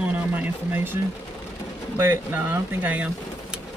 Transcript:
On all my information, but no, I don't think I am.